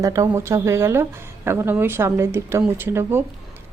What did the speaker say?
বারান্দাটাও মোছা হয়ে গেল। এখন আমি ওই সামনের দিকটা মুছে নেব।